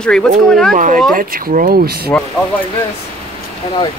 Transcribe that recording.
What's going on, Cole? That's gross. I was like this, and I.